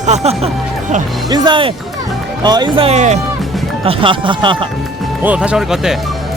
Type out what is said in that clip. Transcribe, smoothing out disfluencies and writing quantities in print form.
인사해. 인사해. 오늘 다시 오니까 어때?